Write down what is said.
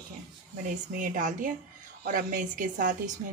मैंने इसमें ये डाल दिया और अब मैं इसके साथ इसमें।